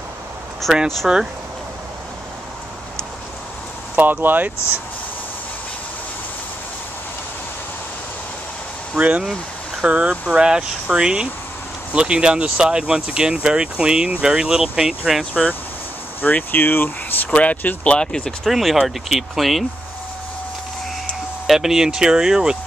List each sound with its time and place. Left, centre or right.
0.6 s speech: centre
1.0 s speech: centre
3.9 s speech: right
8.9 s speech: right; by 15.2 s centre
16.2 s speech: left
17.3 s speech: left
17.9 s speech: centre
18.4 s speech: centre
21.5 s speech: centre